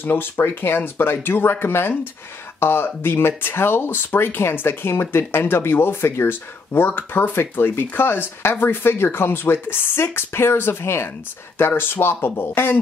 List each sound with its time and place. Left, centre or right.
0.0 s speech: left